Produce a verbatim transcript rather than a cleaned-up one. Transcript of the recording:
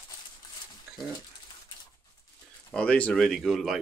Okay. Oh, these are really good, like.